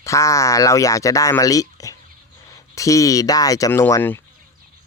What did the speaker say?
ถ้าเราอยากจะได้มะลิ ที่ได้จำนวน